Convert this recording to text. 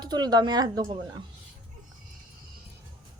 তুলে দাও, আমি আর হাত ঢোকাবো না।